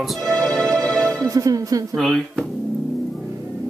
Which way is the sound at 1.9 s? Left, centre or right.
Centre.